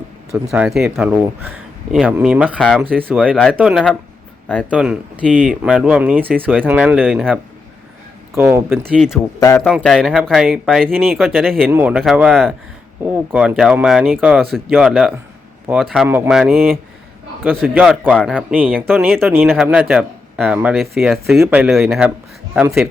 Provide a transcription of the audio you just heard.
สนทรายเทพทาโร นี่ครับมีมะขามสวยๆหลายต้นนะครับ หลายต้นที่มาร่วมนี้สวยๆทั้งนั้นเลยนะครับ ก็เป็นที่ถูกตาต้องใจนะครับ ใครไปที่นี่ก็จะได้เห็นหมดนะครับว่าโอ้ก่อนจะเอามานี่ก็สุดยอดแล้ว พอทำออกมานี่ ก็สุดยอดกว่านะครับ นี่อย่างต้นนี้นะครับ น่าจะมาเลเซียซื้อไปเลยนะครับทำเสร็จ